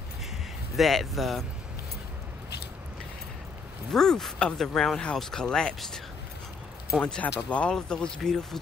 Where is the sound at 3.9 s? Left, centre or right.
Centre.